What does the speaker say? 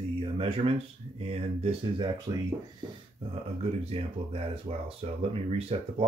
The measurements, and this is actually a good example of that as well. So let me reset the block.